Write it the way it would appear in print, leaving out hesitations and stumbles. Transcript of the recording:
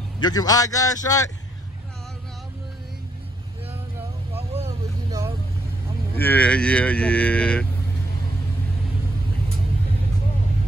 You give I guy a shot? No, I was, but you know. Yeah.